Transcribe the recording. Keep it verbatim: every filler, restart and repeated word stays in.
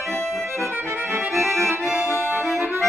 (no speech)